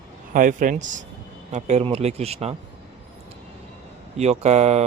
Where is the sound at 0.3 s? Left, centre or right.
Right.